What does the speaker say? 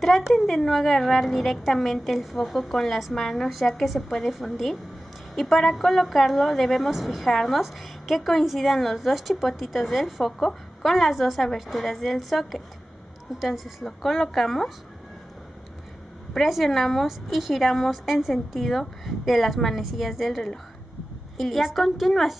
Traten de no agarrar directamente el foco con las manos, ya que se puede fundir. Y para colocarlo debemos fijarnos que coincidan los dos chipotitos del foco con las dos aberturas del socket. Entonces lo colocamos, presionamos y giramos en sentido de las manecillas del reloj. Y a continuación.